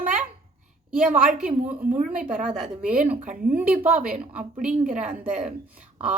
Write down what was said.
என் வாழ்க்கை முழுமை பெறாது. அது வேணும், கண்டிப்பாக வேணும் அப்படிங்கிற அந்த.